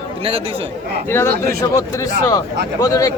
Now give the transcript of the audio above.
3200। 3200, 3200।